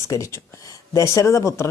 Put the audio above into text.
നമസ്കരിച്ചു. ദശരഥപുത്രൻ.